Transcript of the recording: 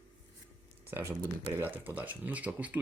Це вже будемо перевіряти в подальшому. Ну що, куштуємо.